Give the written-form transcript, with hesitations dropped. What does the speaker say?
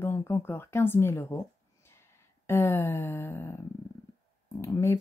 Donc encore 15 000 euros. Mais